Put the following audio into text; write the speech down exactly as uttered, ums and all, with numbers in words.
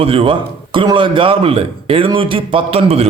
രൂപ. കുരുമുളക് ഗാർബിൾഡ് എഴുന്നൂറ്റി പത്തൊൻപത് രൂപ.